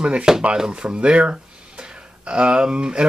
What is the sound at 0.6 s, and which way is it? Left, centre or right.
Speech, right.